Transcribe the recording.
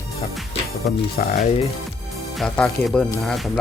ครับแล้วก็มีสาย Data Cable นะฮะสำหรับ